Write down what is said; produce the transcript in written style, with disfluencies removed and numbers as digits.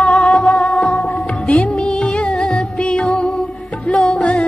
ආවා දෙමිය පියුම් ලොව.